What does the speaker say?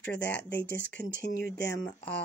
After that, they discontinued them.